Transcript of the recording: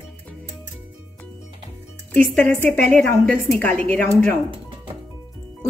इस तरह से पहले राउंडल्स निकालेंगे, राउंड राउंड।